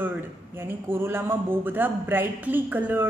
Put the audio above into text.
યાની કોરોલામાં બહુ બધા brightly coloured.